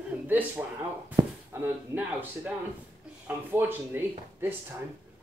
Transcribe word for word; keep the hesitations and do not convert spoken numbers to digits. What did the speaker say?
And this one out, and then now sit down. Unfortunately, this time.